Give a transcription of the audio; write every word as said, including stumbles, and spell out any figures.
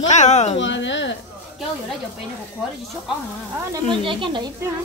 Ờ. Kêu giờ đó giờ bên nó khó thì chốt hả? Ờ, nên mình cái này.